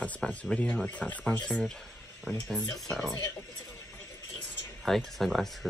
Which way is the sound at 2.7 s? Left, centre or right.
Centre.